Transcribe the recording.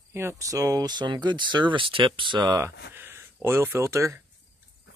Yep, so some good service tips. Oil filter.